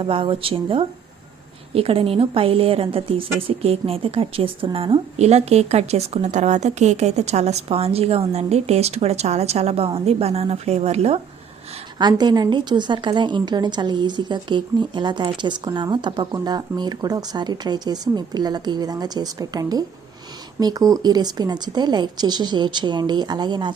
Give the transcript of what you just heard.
బాగా వచ్చిందో. ఇక్కడ నేను పై లేయర్ అంతా తీసేసి కేక్ని అయితే కట్ చేస్తున్నాను. ఇలా కేక్ కట్ చేసుకున్న తర్వాత కేక్ అయితే చాలా స్పాంజీగా ఉందండి. టేస్ట్ కూడా చాలా చాలా బాగుంది బనానా ఫ్లేవర్లో. అంతేనండి, చూసారు కదా ఇంట్లోనే చాలా ఈజీగా కేక్ని ఎలా తయారు చేసుకున్నామో. తప్పకుండా మీరు కూడా ఒకసారి ట్రై చేసి మీ పిల్లలకి ఈ విధంగా చేసి పెట్టండి. మీకు ఈ రెసిపీ నచ్చితే లైక్ చేసి షేర్ చేయండి. అలాగే నా